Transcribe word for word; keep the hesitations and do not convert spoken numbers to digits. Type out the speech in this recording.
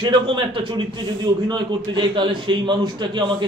সেরকম একটা চরিত্রে যদি অভিনয় করতে যাই, তাহলে সেই মানুষটাকে আমাকে।